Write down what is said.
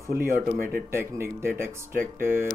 Fully automated technique that extract